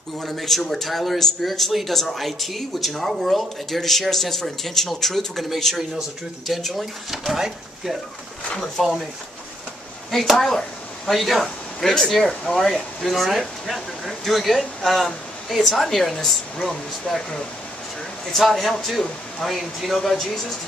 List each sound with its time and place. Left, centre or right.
0.2 s speech: centre
8.8 s speech: centre
10.1 s speech: centre